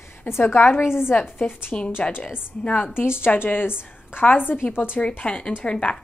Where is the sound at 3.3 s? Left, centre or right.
Left.